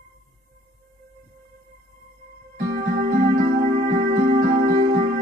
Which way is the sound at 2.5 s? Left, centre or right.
Right.